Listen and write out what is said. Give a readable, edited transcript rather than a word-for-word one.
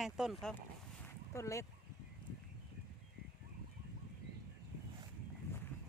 ต้นเขา ต้นเล็ก